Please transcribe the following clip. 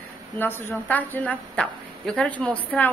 Nosso jantar de Natal. Eu quero te mostrar.